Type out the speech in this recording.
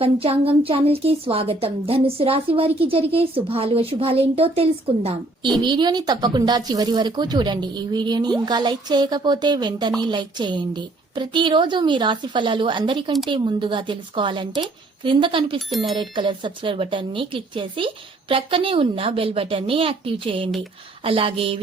పంచాంగం ఛానల్ కి స్వాగతం. ధనుసు రాశి వారికి జరిగే శుభాలు అశుభాలేంటో తెలుసుకుందాం. ఈ వీడియోని తప్పకుండా చివరి వరకు చూడండి. ఈ వీడియోని ఇంకా లైక్ చేయకపోతే వెంటనే లైక్ చేయండి. ప్రతిరోజు మీ రాశి ఫలాలు అందరికంటే ముందుగా తెలుసుకోవాలంటే క్రింద కనిపిస్తున్న red colour subscribe button ని క్లిక్ చేసి ప్రక్కనే ఉన్న బెల్ బటన్ ని యాక్టివ్ చేయండి. అలాగే.